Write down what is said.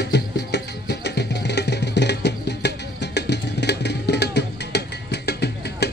(no speech)